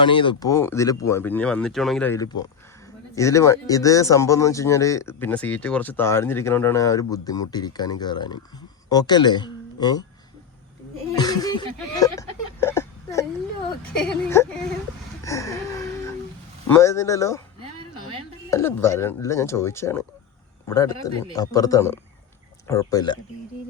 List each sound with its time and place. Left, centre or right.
0.0 s speech: centre
11.1 s a sound: centre
14.3 s speech: centre
15.2 s a sound: centre
16.6 s speech: centre
18.5 s speech: centre